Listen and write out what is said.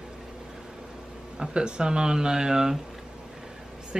I put some on the